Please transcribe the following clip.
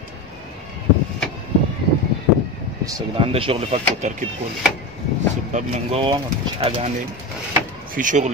بس يا جدعان ده شغل فك وتركيب كله، بس الباب من جوه مفيش حاجة يعني، في شغل.